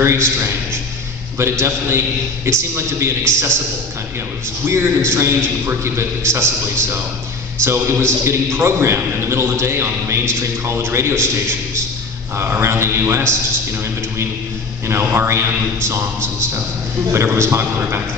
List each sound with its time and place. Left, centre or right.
0.0 s a man's voice: right
4.6 s a man's voice: right
12.4 s a man's voice: right
14.9 s a man's voice: right